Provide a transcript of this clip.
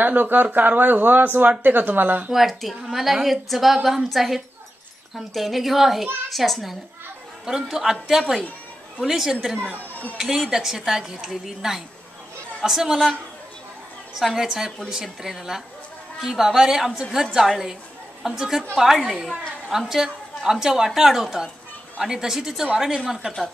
या लोकांवर कारवाई हो असं वाटते का तुम्हाला? वाटते आम्हाला. हे जबाब आमचा हे हम त्याने घ्यावा आहे शासनानं. परंतु अद्यापही पोलीस यंत्रणेनं कुठलीही दक्षता घेतलेली नाही. असं मला सांगायचं आहे पोलीस यंत्रणेला की बाबा रे, आमचं घर जाळले, आमचं घर पाडले, आमच्या वाटा अडवतात आणि दहशतीचं वारं निर्माण करतात.